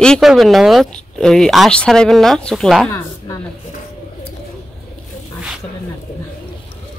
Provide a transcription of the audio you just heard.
এই করবেন না, ওই আঁশ ছাড়াইবেন না চোকলা? না না না, আঁশ করে না।